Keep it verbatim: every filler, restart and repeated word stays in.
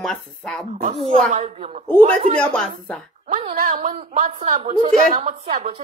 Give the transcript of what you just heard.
Asesa aboa. Wobɛtumi abɔ asesa. Mo nyinaa mo atena aburokyi na mo te aburokyi.